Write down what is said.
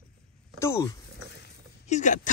Dude, he's got